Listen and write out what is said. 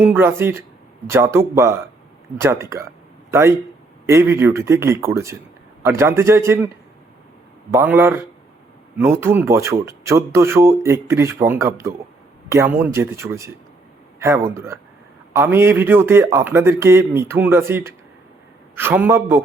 রাশির জাতক বা জাতিকা, তাই এই ভিডিওটিতে ক্লিক করেছেন আর জানতে চাইছেন বাংলার নতুন বছর 1431 বঙ্গাব্দ কেমন যেতে চলেছে। হ্যাঁ বন্ধুরা, আমি এই ভিডিওতে আপনাদেরকে মিথুন রাশির সম্ভাব্য।